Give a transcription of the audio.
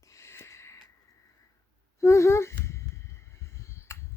Угу.